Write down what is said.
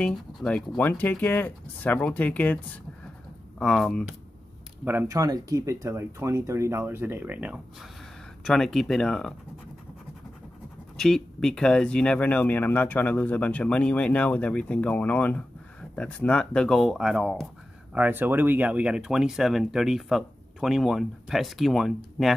Like one ticket, several tickets. But I'm trying to keep it to like $20, $30 a day right now. I'm trying to keep it cheap because you never know, man. I'm not trying to lose a bunch of money right now with everything going on. That's not the goal at all. All right, so what do we got? We got a 27, 30, 21, pesky 1,